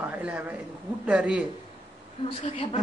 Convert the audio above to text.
Ah, Ilaah baa idinkugu dhaariye. Iska.